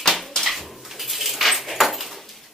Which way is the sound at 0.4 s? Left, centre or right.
Centre.